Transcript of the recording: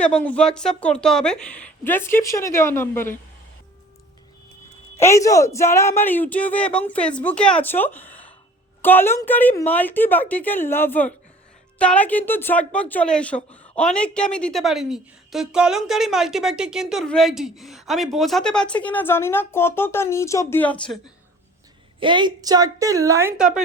এবং হোয়াটসঅ্যাপ করতে হবে ডেসক্রিপশনে দেওয়া নম্বরে। এই যে যারা আমার ইউটিউবে এবং ফেসবুকে আছো, কলমকারি মাল্টি বাটিকের লাভার, তারা কিন্তু ঝটপট চলে এসো। অনেককে আমি দিতে পারিনি, তো কলমকারি মাল্টিবাটিক কিন্তু রেডি। আমি বোঝাতে পারছি কিনা জানি না কতটা নিচ অব্দি আছে এই চারটে লাইন। তারপরে।